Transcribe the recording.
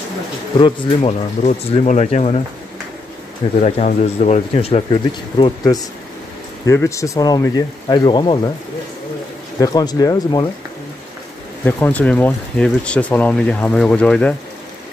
1.30lik mol, 1.30lik mol ekan mana. Metr akamiz o'zida bor ekan, ushlab ko'rdik. 1.30. Yeb ichishi sog'lomligi ayb yo'q molda. Dehqonchilik o'zi moli. Dehqonchilik mol, yeb ichishi sog'lomligi hamma yo'g'i joyida.